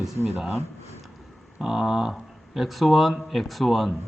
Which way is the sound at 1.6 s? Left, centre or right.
Centre.